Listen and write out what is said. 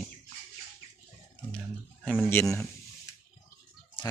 ให้มันเย็นนะครับ